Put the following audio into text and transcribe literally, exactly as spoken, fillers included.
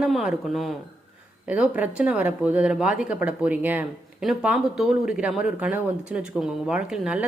இருக்கணும். ஏதோ பிரச்சனை வரப்போகுது, அதில் பாதிக்கப்பட போகிறீங்க. இன்னும் பாம்பு தோல் உரிக்கிற மாதிரி ஒரு கனவு வந்துச்சுன்னு வச்சுக்கோங்க, உங்கள் வாழ்க்கையில் நல்ல.